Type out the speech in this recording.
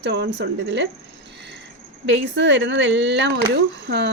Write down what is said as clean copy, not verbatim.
Stones ഉണ്ട് ഇതിൽ. Base വരുന്നതെല്ലാം ഒരു